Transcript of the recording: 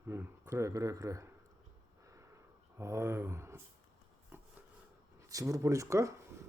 응, 그래, 그래, 그래. 아유, 집으로 보내줄까?